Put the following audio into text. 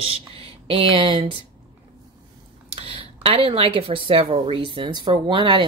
And I didn't like it for several reasons. For one, I didn't